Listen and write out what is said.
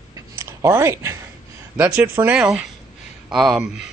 All right, that's it for now.